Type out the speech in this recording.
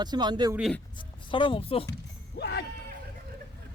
다치면 안 돼, 우리 사람 없어.